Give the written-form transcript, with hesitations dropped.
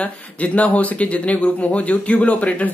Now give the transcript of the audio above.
जितना हो सके जितने ग्रुप में हो जो ट्यूबवेल ऑपरेटर्स।